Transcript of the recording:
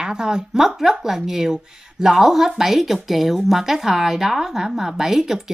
thôi, mất rất là nhiều, lỗ hết 70 triệu. Mà cái thời đó hả, mà 70 triệu.